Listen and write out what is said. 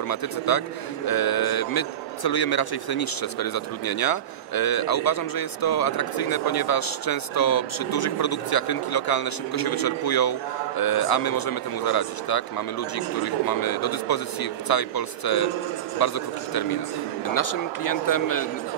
Informatycy, tak? My celujemy raczej w te niższe sfery zatrudnienia, a uważam, że jest to atrakcyjne, ponieważ często przy dużych produkcjach rynki lokalne szybko się wyczerpują, a my możemy temu zaradzić, tak? Mamy ludzi, których mamy do dyspozycji w całej Polsce w bardzo krótkich terminach. Naszym klientem